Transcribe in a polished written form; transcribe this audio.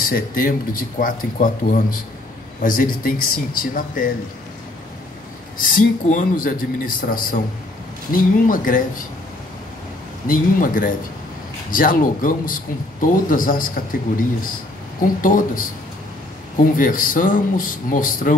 Setembro, de 4 em 4 anos, mas ele tem que sentir na pele. 5 anos de administração, nenhuma greve, nenhuma greve. Dialogamos com todas as categorias, com todas. Conversamos, mostramos.